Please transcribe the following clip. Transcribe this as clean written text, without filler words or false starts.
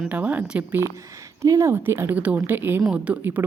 అంటావా అని చెప్పి లీలావతి అడుగుతూ ఉంటే ఏమొద్దు, ఇప్పుడు.